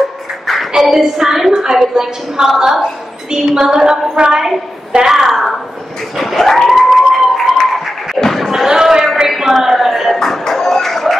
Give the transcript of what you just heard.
At this time, I would like to call up the mother of the bride, Val. Hello, everyone.